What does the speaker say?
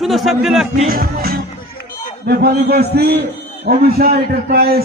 সুন্দর সেভ দিল একটি। নেপালি বস্তি অভিষা এন্টারপ্রাইজ।